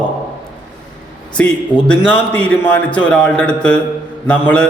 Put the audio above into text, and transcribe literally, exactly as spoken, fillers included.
C, ഒതുങ്ങാൻ തീരുമാനിച്ച ഒരാളുടെ അടുത്ത് നമ്മൾ.